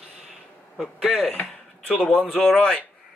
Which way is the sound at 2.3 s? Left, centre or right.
Centre.